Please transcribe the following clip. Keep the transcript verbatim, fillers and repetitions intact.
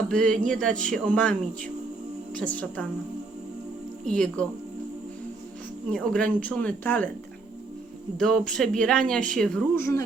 Aby nie dać się omamić przez szatana i jego nieograniczony talent do przebierania się w różne.